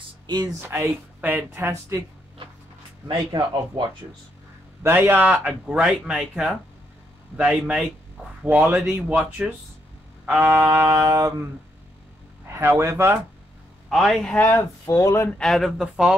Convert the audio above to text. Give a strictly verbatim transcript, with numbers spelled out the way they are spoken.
Is a fantastic maker of watches. They are a great maker. They make quality watches. Um, however, I have fallen out of the fold.